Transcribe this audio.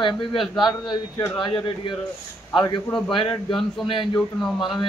MBBS doctor చదివించాడు Rajareddy గారు. వాళ్ళకి ఎప్పుడో బైరెట్ గన్స్ ఉన్నాయని చెబుతున్నాం మనమే.